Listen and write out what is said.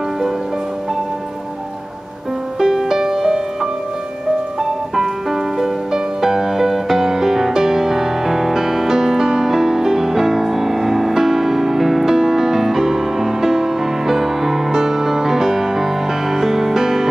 (no speech)